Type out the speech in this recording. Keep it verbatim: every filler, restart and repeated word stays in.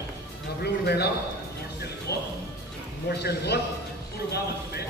Blur Belau. Marcel Got. Marcel Got.